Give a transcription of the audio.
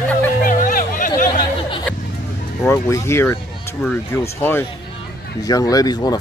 All right, we're here at Timaru Girls High. These young ladies want to